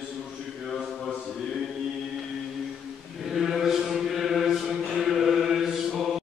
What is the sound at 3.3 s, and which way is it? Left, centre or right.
Chant, centre.